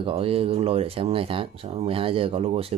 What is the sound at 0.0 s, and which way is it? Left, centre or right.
Speech, right.